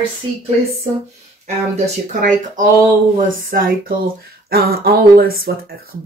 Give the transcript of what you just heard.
Cyclus. Dus je krijgt alle cycle, alles wat.